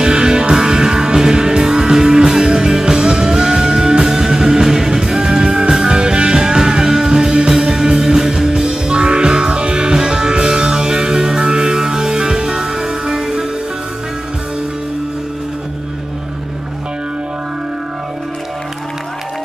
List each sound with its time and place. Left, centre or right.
0.0 s music: right